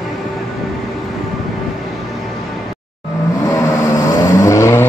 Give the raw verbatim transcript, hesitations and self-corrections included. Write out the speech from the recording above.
(no speech)